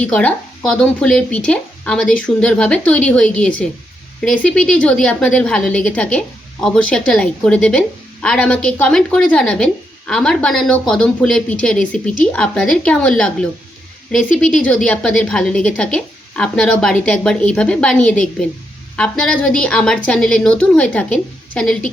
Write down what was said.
করা কদম ফুলের পিঠে আমাদের সুন্দরভাবে তৈরি হয়ে গিয়েছে। রেসিপিটি যদি আপনাদের ভালো লেগে থাকে, অবশ্যই একটা লাইক করে দেবেন আর আমাকে কমেন্ট করে জানাবেন আমার বানানো কদম ফুলের পিঠের রেসিপিটি আপনাদের কেমন লাগলো। রেসিপিটি যদি আপনাদের ভালো লেগে থাকে, আপনারাও বাড়িতে একবার এইভাবে বানিয়ে দেখবেন। আপনারা যদি আমার চ্যানেলে নতুন হয়ে থাকেন, চ্যানেলটি